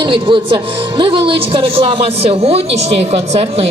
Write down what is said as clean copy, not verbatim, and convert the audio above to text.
Відбудеться невеличка реклама сьогоднішньої концертної.